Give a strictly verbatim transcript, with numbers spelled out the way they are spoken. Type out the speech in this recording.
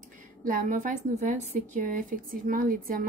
La mauvaise nouvelle, c'est que effectivement les diamants